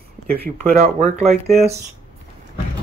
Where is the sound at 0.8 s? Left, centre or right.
Right.